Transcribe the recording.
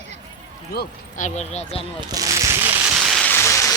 જો આ વરરાજાનું હોય.